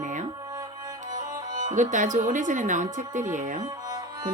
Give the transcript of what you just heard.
이것도 아주 오래전에 나온 책들이에요.